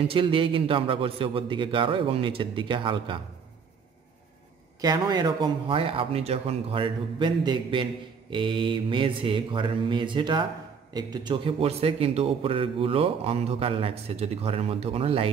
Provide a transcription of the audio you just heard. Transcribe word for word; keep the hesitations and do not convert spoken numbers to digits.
Pencil দিয়েই কিন্তু আমরা করছি উপর দিকে গাঢ় এবং নিচের দিকে হালকা। কেন এরকম হয়? আপনি যখন ঘরে ঢুকবেন দেখবেন এই মেঝে, ঘরের মেঝেটা একটু চোখে পড়ছে, কিন্তু উপরের গুলো অন্ধকার লাগছে যদি ঘরের মধ্যে কোনো লাইট।